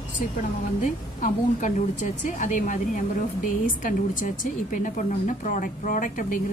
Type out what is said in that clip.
So இப்போ நம்ம வந்து அமௌண்ட் கண்டுபிடிச்சாச்சு, அதே மாதிரி number of days கண்டுபிடிச்சாச்சு. இப்போ என்ன பண்ணோம்னா ப்ராடக்ட் அப்படிங்கிறது.